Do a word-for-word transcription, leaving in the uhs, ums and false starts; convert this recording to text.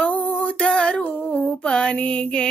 ಬೌದ್ಧ ರೂಪನಿಗೆ.